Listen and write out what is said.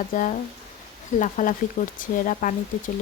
লাফালাফি করছে, এরা পানিতে চলে।